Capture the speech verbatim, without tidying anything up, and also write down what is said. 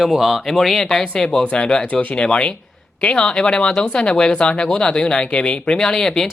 မှုဟာအမော်ရင်ရဲ့တိုက်စစ်ပုံစံအတွက်အကျိုးရှိနေပါတယ်။ကိန်းဟာအေဗာတန်မှာသုံးဆယ့်နှစ်ပွဲကစားနှစ်ဂိုးသာသွင်းယူနိုင်ခဲ့ပြီးပရီးမီးယားလိရဲ့ပြင်း